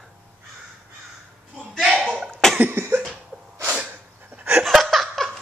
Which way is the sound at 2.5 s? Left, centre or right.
Right.